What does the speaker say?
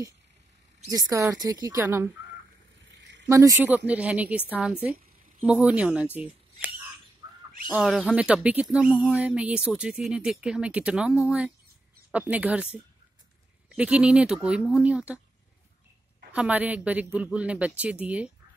जिसका अर्थ है कि क्या नाम, मनुष्य को अपने रहने के स्थान से मोह नहीं होना चाहिए। और हमें तब भी कितना मोह है, मैं ये सोच रही थी इन्हें देख के हमें कितना मोह है अपने घर से, लेकिन इन्हें तो कोई मोह नहीं होता। हमारे यहाँ एक बार एक बुलबुल ने बच्चे दिए।